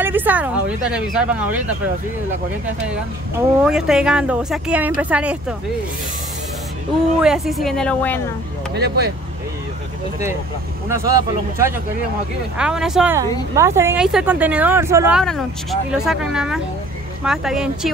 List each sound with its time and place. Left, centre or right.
0.0 s speech: centre
3.6 s speech: centre
7.2 s speech: centre
8.7 s speech: right
10.9 s speech: centre